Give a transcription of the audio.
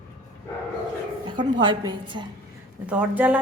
এখন ভয় পেয়েছে, দরজা।